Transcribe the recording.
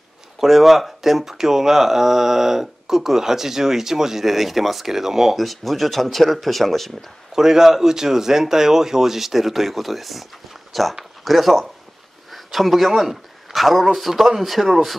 これは天部経が九九81文字でできてますけれども、 이것이 우주 전체를 표시한 것입니다. これが宇宙全体を表示しているということです。 자, 그래서 천부경은 가로로 쓰던 세로로 쓰던.